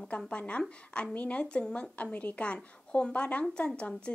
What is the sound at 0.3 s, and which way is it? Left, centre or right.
A woman's voice, centre.